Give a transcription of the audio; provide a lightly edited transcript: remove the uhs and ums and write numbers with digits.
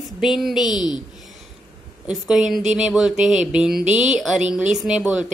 भिंडी। उसको हिंदी में बोलते हैं भिंडी और इंग्लिश में बोलते।